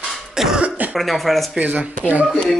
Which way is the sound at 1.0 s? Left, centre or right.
Centre.